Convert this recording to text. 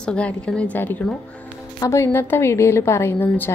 സുഖമായിരിക്കുമെന്ന് വിചാരിക്കണു. അപ്പോൾ ഇന്നത്തെ വീഡിയോയിൽ പറയുന്നതെന്ന് വെച്ചാൽ